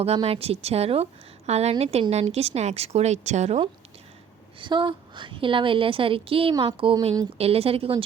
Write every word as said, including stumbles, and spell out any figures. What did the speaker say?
Yoga mats ఇచ్చారు. అలానే తినడానికి స్నాక్స్ కూడా ఇచ్చారు. సో ఇలా వెళ్ళేసరికి మాకు మేము వెళ్ళేసరికి కొంచెం.